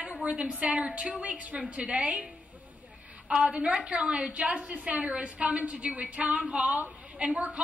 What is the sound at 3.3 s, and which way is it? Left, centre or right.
A woman's voice, right.